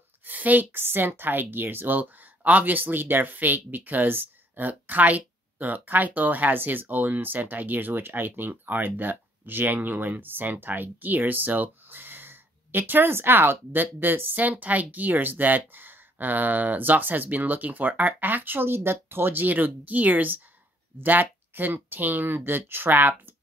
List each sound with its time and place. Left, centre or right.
0.2 s speech: right